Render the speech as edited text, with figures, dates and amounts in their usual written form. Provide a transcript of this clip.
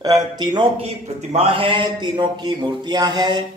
तीनों की प्रतिमा है, तीनों की मूर्तियां हैं।